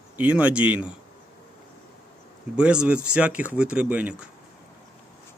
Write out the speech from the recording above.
І надійно. Без всяких витребеньок.